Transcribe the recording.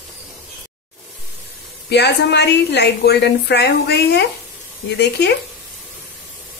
प्याज हमारी light golden fry हो गई है, ये देखिए।